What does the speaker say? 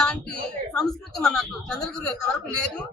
ఇలాంటి సంస్కృతి మనకు చంద్రగిరి ఇంతవరకు లేదు.